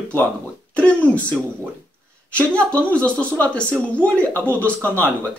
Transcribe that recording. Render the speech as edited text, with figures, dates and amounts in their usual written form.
Плану волі. Тренуй силу волі. Щодня плануй застосувати силу волі або вдосконалювати.